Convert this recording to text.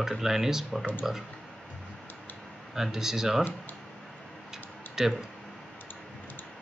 Dotted line is bottom bar, and this is our table.